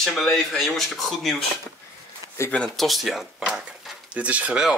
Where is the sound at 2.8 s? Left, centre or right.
Centre.